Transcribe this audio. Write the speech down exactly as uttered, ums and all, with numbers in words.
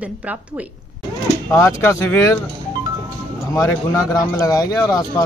प्राप्त हुए। आज का शिविर हमारे गुना ग्राम में लगाया गया और आसपास।